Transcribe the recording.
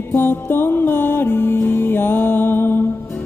싶었던 말이야.